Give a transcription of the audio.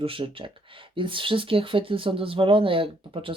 Duszyczek. Więc wszystkie chwyty są dozwolone jak podczas